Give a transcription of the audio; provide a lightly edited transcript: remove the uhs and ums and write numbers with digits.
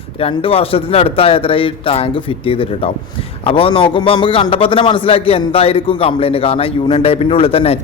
2 വർഷത്തിന്റെ അടുത്തായത്ര ഈ tank fit ചെയ്തിട്ട് കേട്ടോ. അപ്പോൾ നോക്കുമ്പോൾ നമുക്ക് കണ്ടപ്പോൾ തന്നെ മനസ്സിലാക്കി എന്തായിരിക്കും കംപ്ലൈൻറ്റ്. കാരണം യൂണിയൻ ടൈപ്പിന്റെ ഉള്ളിലത്തെ.